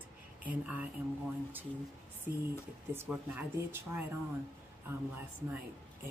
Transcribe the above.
And I am going to see if this worked. Now, I did try it on last night.